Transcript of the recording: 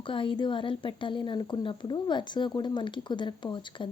ఒక 5 వారాలు పెట్టాలి అని అనుకున్నప్పుడు వరుసగా కూడా మనకి కుదరకపోవచ్చు కదా.